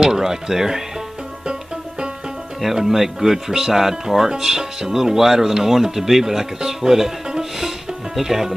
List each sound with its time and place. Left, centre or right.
0.0 s speech: centre
1.4 s music: right
2.6 s speech: centre